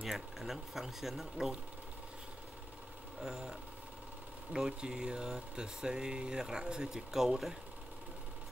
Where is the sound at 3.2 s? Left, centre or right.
Centre.